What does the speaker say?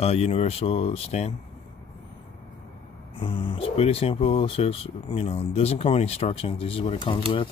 Universal stand. It's pretty simple. So it's, you know, it doesn't come with instructions. This is what it comes with.